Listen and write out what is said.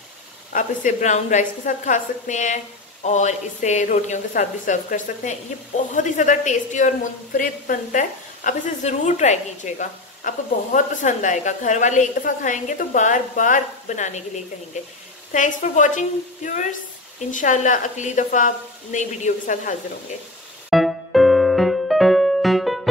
आप इसे brown rice के साथ खा सकते हैं और इसे रोटियों के साथ भी सर्व कर सकते हैं। ये बहुत ही ज़्यादा टेस्टी और मुनफरिद बनता है। आप इसे ज़रूर ट्राई कीजिएगा, आपको बहुत पसंद आएगा। घर वाले एक दफ़ा खाएंगे तो बार बार बनाने के लिए कहेंगे। Thanks for watching viewers. इंशाल्लाह अगली दफ़ा नई वीडियो के साथ हाजिर होंगे।